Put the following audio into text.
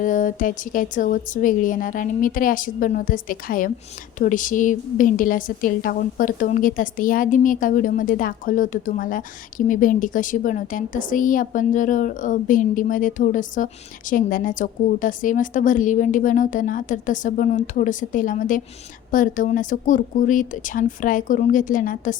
त्याची काही चवच वेगळी येणार. आणि मी तरी अशीच बनवत असते कायम. थोडीशी भेंडीला असं तेल टाकून परतवून घेत असते. याआधी मी एका व्हिडिओमध्ये दाखवलं होतं तुम्हाला की मी भेंडी कशी बनवते. आणि तसंही आपण जर भेंडीमध्ये थोडंसं शेंगदाण्याचं कूट असे मस्त भरली भेंडी बनवतं ना, तर तसं बनवून थोडंसं तेलामध्ये परतवून असं कुरकुरीत छान फ्राय करून घेतलं ना, तसं.